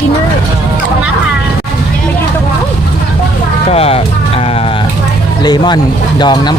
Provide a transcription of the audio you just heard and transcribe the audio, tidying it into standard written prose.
ก็ เลมอนดองน้ำ